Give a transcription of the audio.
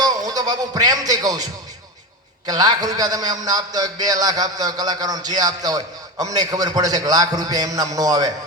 હું તો બાબુ પ્રેમથી કહું છું કે લાખ રૂપિયા તમે અમને આપતા હોય, 2 લાખ આપતા હોય, કલાકારોને જે આપતા હોય, અમને ખબર પડે છે કે લાખ રૂપિયા એમનામ ન આવે.